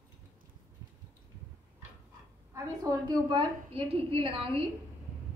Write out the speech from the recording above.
अब इस होल के ऊपर ये ठीकरी लगाऊंगी।